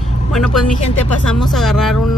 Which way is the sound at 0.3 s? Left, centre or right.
Centre.